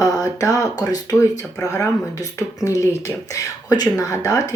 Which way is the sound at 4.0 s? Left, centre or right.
Left.